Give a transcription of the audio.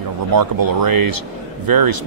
Remarkable arrays, very